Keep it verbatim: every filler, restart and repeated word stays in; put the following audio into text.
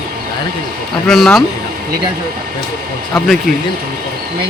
আপনার নাম? লিটন সরকার। আপনি কি? আমি।